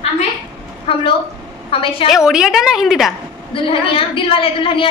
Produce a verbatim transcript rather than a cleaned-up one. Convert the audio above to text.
ଆମେ हम लोग हमेशा। ଏ ଓଡ଼ିଆଟା ନା ହିନ୍ଦୀଟା? दुल्हनिया, दिल वाले दुल्हनिया।